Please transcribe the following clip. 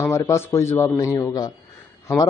हमारे पास कोई जवाब नहीं होगा। हमारा।